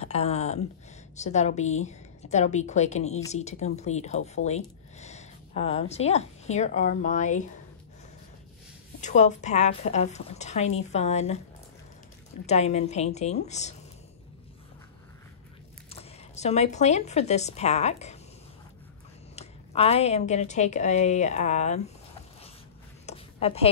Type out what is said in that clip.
So that'll be quick and easy to complete, hopefully. So yeah, here are my 12 pack of TinyFun diamond paintings. So my plan for this pack, I am going to take a